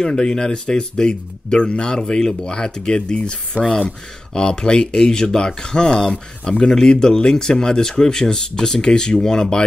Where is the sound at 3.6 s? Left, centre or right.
Right.